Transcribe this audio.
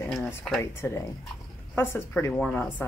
In this crate today. Plus it's pretty warm outside.